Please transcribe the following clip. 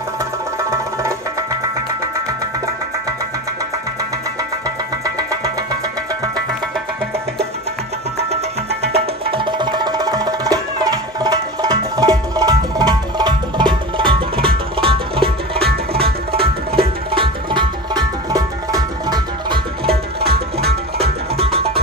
(no speech)